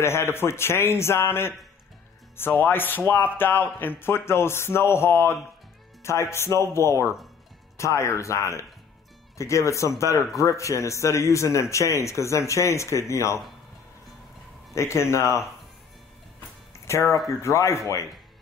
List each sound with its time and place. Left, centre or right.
0.0 s speech: left
14.7 s speech: left
16.7 s music: left
17.4 s speech: left